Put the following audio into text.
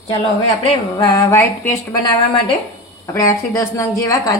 ચાલો, હવે આપણે વ્હાઈટ પેસ્ટ બનાવવા માટે આપણે 8થી 10 નંગ જેવા કાજુ.